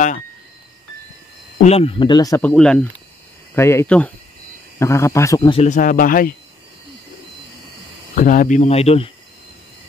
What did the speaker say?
Ulan, madalas sa pag-ulan. Kaya ito, nakakapasok na sila sa bahay. Grabe mga idol.